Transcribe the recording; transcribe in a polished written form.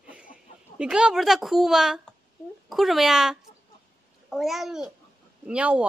你刚刚不是在哭吗？哭什么呀？我要你。你要我？